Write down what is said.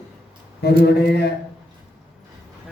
அவர்களுடைய.